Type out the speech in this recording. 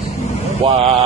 Wow.